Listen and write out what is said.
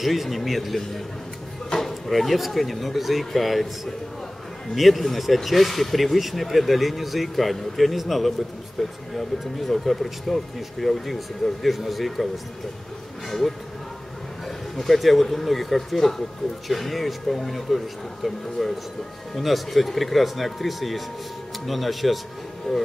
Жизни медленная. Раневская немного заикается. Медленность отчасти привычное преодоление заикания. Вот я не знал об этом, кстати. Я об этом не знал. Когда прочитал книжку, я удивился даже, где же она заикалась-то так. А вот, ну хотя вот у многих актеров, вот Черневич, по-моему, у него тоже что-то там бывает, что... У нас, кстати, прекрасная актриса есть, но она сейчас